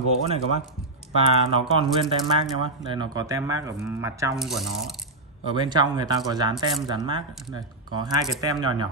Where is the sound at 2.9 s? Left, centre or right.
Centre.